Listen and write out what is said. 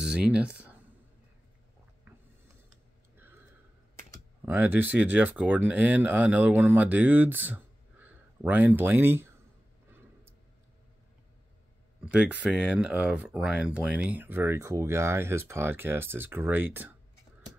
Zenith. All right, I do see a Jeff Gordon and another one of my dudes, Ryan Blaney. Big fan of Ryan Blaney. Very cool guy. His podcast is great.